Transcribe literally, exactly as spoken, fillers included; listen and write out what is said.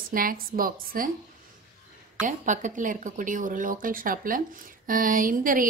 Snacks box பக்கத்தில் இருக்கக்கூடிய ஒரு லோக்கல் ஷாப்பில் இந்த.